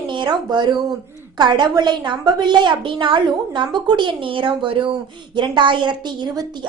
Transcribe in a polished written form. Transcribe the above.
நேரம் வரும். கடவுளை நம்பவில்லை அப்படின்னாலும் நம்பக்கூடிய நேரம் வரும். 2020.